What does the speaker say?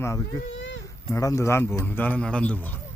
அதுக்கு நடந்து தான் போகணும். இதால் நடந்து போகணும்.